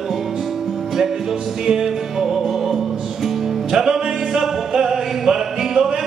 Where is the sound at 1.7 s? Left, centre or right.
Centre.